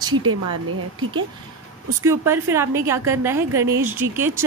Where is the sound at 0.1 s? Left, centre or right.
Right.